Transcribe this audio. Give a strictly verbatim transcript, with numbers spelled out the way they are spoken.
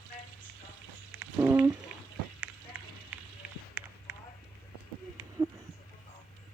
Hmm.